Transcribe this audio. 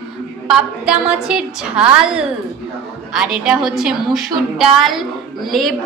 পাবদা মাছের ঝাল, আর এটা হচ্ছে মুসুর ডাল, লেবু।